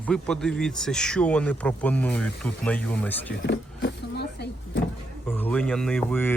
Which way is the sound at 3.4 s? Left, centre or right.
Left.